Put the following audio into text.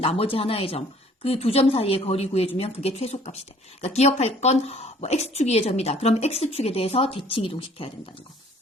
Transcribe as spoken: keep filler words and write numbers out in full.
나머지 하나의 점, 그 두 점 사이의 거리 구해주면 그게 최소값이 돼. 그러니까 기억할 건 뭐 엑스축 위의 점이다. 그럼 엑스축에 대해서 대칭 이동시켜야 된다는 거.